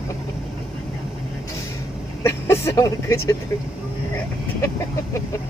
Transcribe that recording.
Masam muka macam tu.